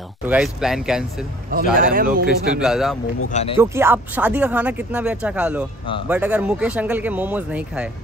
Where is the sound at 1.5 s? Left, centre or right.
Right.